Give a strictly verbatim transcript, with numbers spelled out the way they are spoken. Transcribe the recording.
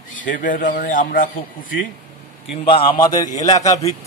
সে ব্যাপারে আমরা খুব খুশি। কিংবা আমাদের এলাকা ভিত্তিক।